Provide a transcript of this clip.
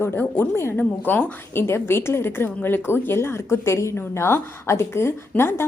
உண்மையான முகம் இந்த வீட்டில் இருக்கிறவங்களுக்கும் எல்லாருக்கும் தெரியணும்னா அதுக்கு நான் தான்.